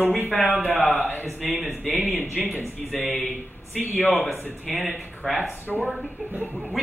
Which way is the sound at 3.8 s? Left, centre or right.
Left.